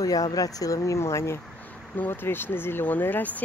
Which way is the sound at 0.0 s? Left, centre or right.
Left.